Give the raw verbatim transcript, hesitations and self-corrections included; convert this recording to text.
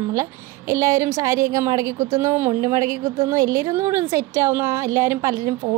നമ്മൾ എല്ലാവരും സാരിയൊക്കെ മടക്കി കുത്തുന്നു, മുണ്ട് മടക്കി കുത്തുന്നു, എല്ലാവരും ഒന്നുകൂടെ സെറ്റാവുന്നു. എല്ലാവരും പലരും.